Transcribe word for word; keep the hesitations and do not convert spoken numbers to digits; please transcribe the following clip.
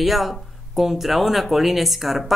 Contra una colina escarpada.